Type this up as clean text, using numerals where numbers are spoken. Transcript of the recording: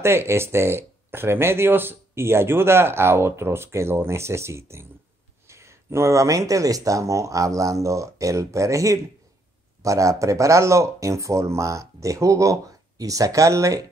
Este remedios y ayuda a otros que lo necesiten. Nuevamente le estamos hablando el perejil para prepararlo en forma de jugo y sacarle.